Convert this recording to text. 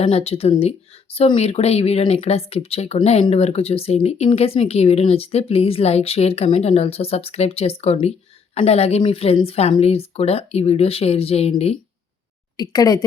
నచ్చుతుంది. సో, మీరు కూడా ఈ వీడియోని ఎక్కడా స్కిప్ చేయకుండా ఎండ్ వరకు చూసేయండి. ఇన్ కేస్ మీకు ఈ వీడియో నచ్చితే please like, share, comment and also subscribe చేసుకోండి. అండ్ అలాగే మీ ఫ్రెండ్స్, ఫ్యామిలీస్ కూడా ఈ వీడియో షేర్ చేయండి. ఇక్కడైతే.